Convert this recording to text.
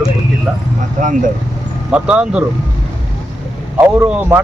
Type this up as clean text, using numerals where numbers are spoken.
ಗೊತ್ತಿಲ್ಲ. ಮತಾಂಧರು ಅವರು.